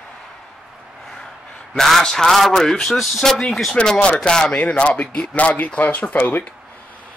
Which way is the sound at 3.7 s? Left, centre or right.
Centre.